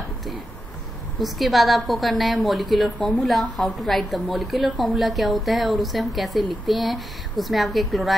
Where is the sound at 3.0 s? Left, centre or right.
Centre.